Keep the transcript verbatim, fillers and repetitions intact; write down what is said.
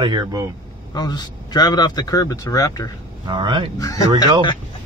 Of here, boom. I'll just drive it off the curb. It's a Raptor. All right, here we go.